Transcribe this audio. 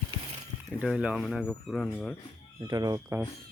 এটা হইলো আমাদের পুরান ঘর, এটারও কাজ।